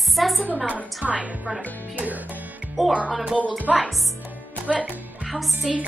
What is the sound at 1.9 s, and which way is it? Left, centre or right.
Music, right.